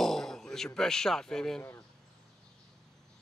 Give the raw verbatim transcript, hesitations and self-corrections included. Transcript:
Oh, it's your best shot, Fabian.